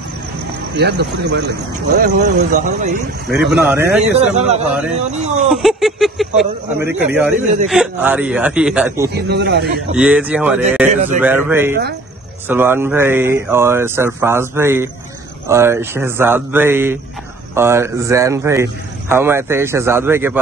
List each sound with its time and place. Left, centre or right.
0.7 s speech: right
3.3 s speech: centre
4.0 s speech: right
5.5 s a man's voice: centre
9.1 s speech: right
9.9 s a man's voice: centre